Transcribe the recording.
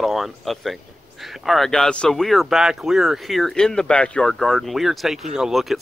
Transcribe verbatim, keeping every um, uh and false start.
On a thing. All right, guys, so we are back. We are here in the backyard garden. We are taking a look at